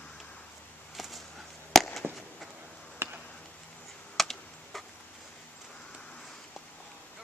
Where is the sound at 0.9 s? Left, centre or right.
Centre.